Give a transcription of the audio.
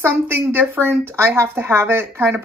Something different, I have to have it kind of.